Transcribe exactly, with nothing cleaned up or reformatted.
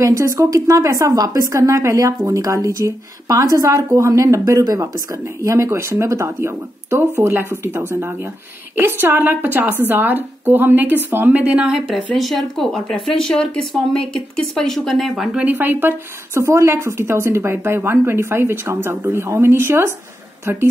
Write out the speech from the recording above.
Debentures को कितना पैसा वापस करना है पहले आप वो निकाल लीजिए। पांच हजार को हमने नब्बे रुपए वापस करने हैं, ये हमें क्वेश्चन में बता दिया हुआ, तो four lakh fifty thousand आ गया। इस चार लाख पचास हजार को हमने किस फॉर्म में देना है, प्रेफरेंस शेयर को, और प्रेफरेंस शेयर किस फॉर्म में कि, किस पर इशू करना है, one twenty five पर। So four lakh fifty thousand divide by one twenty five which comes out to be how many shares, thirty.